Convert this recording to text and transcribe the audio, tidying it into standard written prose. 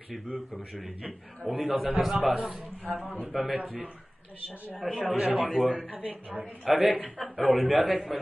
Les bœufs, comme je l'ai dit. On est dans un espace. Ne pas mettre les. Et j'ai dit quoi? Avec. Avec. Alors on les met avec maintenant.